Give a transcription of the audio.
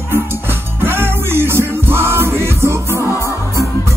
They're wishing for me to fall.